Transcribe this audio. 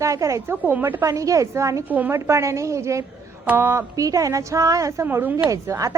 काय करायचं, कोमट पाणी घ्यायचं आणि कोमट पाण्याने हे जे पीठ आहे ना छान असं मळून घ्यायचं. आता.